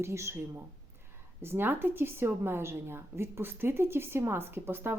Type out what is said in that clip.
Вирішуємо зняти ті всі обмеження, відпустити ті всі маски, поставити.